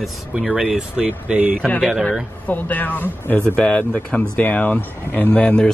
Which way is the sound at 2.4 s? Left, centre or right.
Left.